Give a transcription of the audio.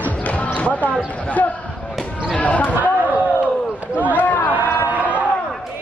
Batal. Shoot. Satu. Dua.